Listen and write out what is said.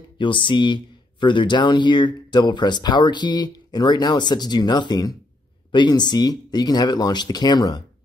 You'll see further down here, double press power key, and right now it's set to do nothing, but you can see that you can have it launch the camera.